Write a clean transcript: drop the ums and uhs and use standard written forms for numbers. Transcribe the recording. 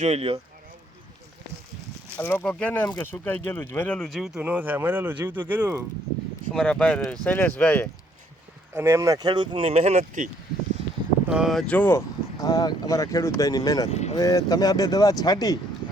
જોઈ લ્યો. આ લોકો કે ને એમ કે સુકાઈ ગયેલું જ મરેલું જીવતું ન થાય, મરેલું જીવતું કર્યું અમારા ભાઈ શૈલેષભાઈએ અને એમના ખેડૂતની મહેનતથી. જુઓ આ અમારા ખેડૂતભાઈની મહેનત. હવે તમે આ બે દવા છાંટી.